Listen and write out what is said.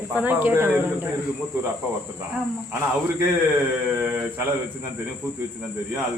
இப்பதான் கேட்டேன். இருக்கிறது மூத்தூர் அப்பா ஒருத்தர் தான். ஆனா அவருக்கே சிலை வச்சு தான் தெரியும், கூத்து வச்சு தான் தெரியும். அது.